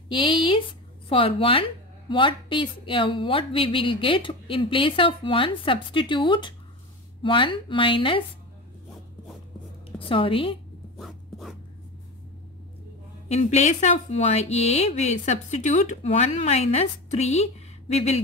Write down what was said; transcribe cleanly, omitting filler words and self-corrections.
A is for 1. What we will get in place of 1, substitute 1 minus, sorry, in place of A we substitute 1 minus 3, we will